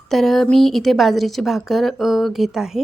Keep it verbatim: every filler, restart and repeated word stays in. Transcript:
तर मी इथे बाजरीची भाकर घेत आहे.